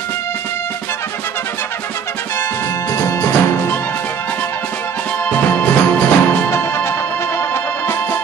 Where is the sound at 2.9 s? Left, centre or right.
Left.